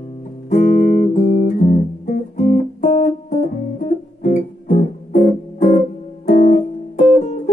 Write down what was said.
(no speech)